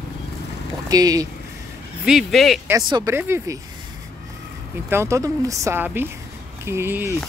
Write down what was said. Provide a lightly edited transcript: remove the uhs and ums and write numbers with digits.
Porque viver é sobreviver. Então todo mundo sabe que